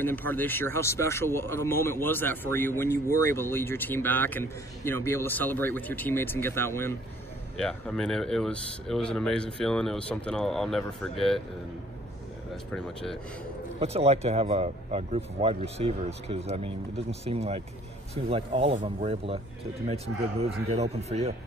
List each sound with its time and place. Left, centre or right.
0.0 s speech: centre
12.7 s speech: centre
13.7 s speech: right